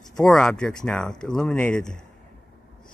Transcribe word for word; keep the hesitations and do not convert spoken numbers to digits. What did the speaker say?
Four objects now, illuminated.